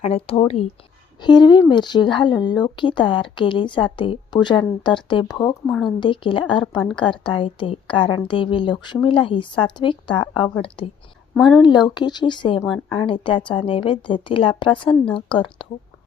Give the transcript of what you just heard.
आणि थोडी हिरवी मिरची घालून लौकी तयार केली जाते. पूजानंतर ते भोग म्हणून देखील अर्पण करता येते, कारण देवी लक्ष्मीलाही सात्विकता आवडते. म्हणून लौकीचे सेवन आणि त्याचा नैवेद्य तिला प्रसन्न करतो.